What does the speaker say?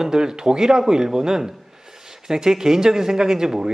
여러분들 독일하고 일본은 그냥 제 개인적인 생각인지 모르겠어요.